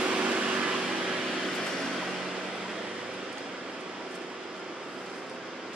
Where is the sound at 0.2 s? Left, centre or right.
Right.